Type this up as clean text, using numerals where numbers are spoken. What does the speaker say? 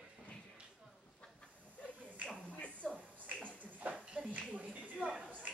Here's all my soul sisters. Let me hear your flows.